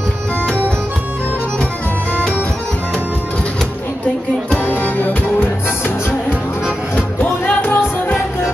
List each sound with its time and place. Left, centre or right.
4.6 s music: left
7.4 s music: left